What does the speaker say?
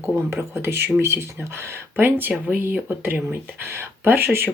Яку вам приходить щомісячна пенсія, ви її отримаєте. Перше, що